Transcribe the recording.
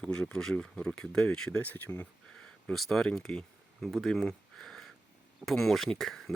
Вже прожив років 9 чи 10 йому, вже старенький. Буде йому помощник.